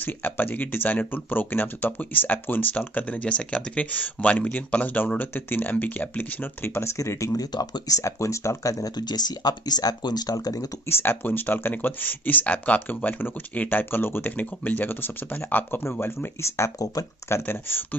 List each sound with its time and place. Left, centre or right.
0.0 s speech: left
7.5 s speech: left
8.0 s speech: left
10.9 s speech: left
17.3 s speech: left